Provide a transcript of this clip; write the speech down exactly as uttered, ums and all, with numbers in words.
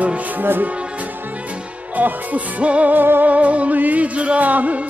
Görüşmərik. Ah bu son hicranı.